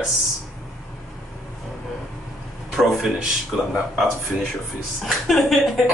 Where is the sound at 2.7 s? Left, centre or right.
Centre.